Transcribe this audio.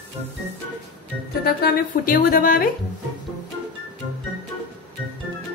ତ ତାକୁ ଆମେ ଫୁଟିବାକୁ ଦେବା ଏବେ।